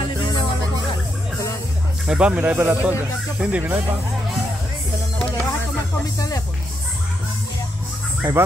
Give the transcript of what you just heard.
Ahí va, mira, ahí va la tolva. Cindy, mira, ahí va. ¿O le vas a tomar con mi teléfono? Ahí va.